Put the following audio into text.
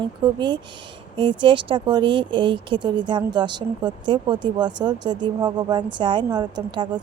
খুবই চেষ্টা করি এই খেতুরি ধাম দর্শন করতে প্রতি বছর, যদি ভগবান চায়, নরোত্তম ঠাকুর।